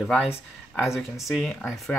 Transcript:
Device. As you can see, I